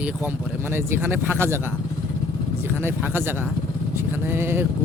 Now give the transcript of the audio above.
কম পড়ে, মানে যেখানে ফাঁকা জায়গা সেখানে।